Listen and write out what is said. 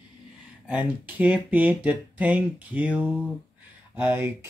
And keep it the thank you. I